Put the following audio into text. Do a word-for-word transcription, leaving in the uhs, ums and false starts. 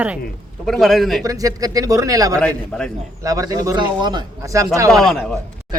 तोपर्यंत भरायचं नाही. तोपर्यंत शेतकरी त्यांनी भरून नाही लाभार्थी भरायचं नाही, भरायचं नाही. लाभार्थ्यांनी भरून आव्हान आहे. असं आमचं आव्हान आहे. आव्हान आहे, होय.